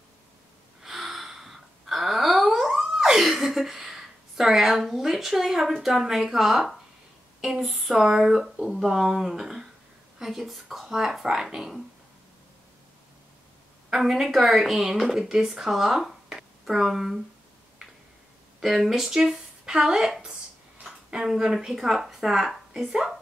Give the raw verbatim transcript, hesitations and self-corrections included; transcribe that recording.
Oh. Sorry, I literally haven't done makeup in so long. Like, it's quite frightening. I'm gonna go in with this color from the Mischief palette, and I'm gonna pick up that, is that